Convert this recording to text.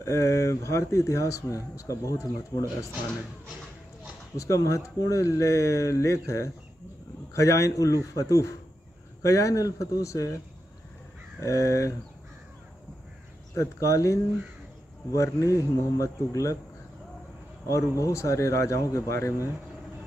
भारतीय इतिहास में उसका बहुत ही महत्वपूर्ण स्थान है। उसका महत्वपूर्ण लेख है खजाइन उल फतूह। खजाइन उल फतूह से तत्कालीन वर्नी मोहम्मद तुगलक और बहुत सारे राजाओं के बारे में।